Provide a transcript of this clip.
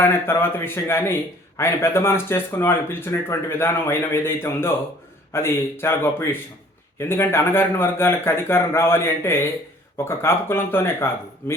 అనే తర్వాత విషయం కానీ ఆయన పెద్ద మనసు చేసుకున్న వాళ్ళు పిలిచినటువంటి విధానం అయిన ఏదైతే ఉందో అది చాలా గొప్ప విషయం. ఎందుకంటే అణగారిన వర్గాలకు అధికారం రావాలి అంటే ఒక కాపు కులంతోనే కాదు.